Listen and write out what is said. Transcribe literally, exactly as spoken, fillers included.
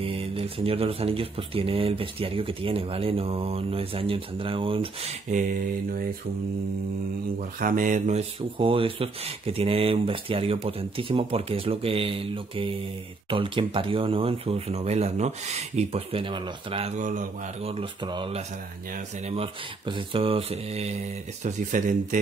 Del Señor de los Anillos pues tiene el bestiario que tiene, ¿vale? No, no es Dungeons and Dragons, eh, no es un Warhammer, no es un juego de estos que tiene un bestiario potentísimo, porque es lo que, lo que Tolkien parió, ¿no? En sus novelas, ¿no? Y pues tenemos los trasgos, los wargos, los trolls, las arañas, tenemos pues estos, eh, estos diferentes.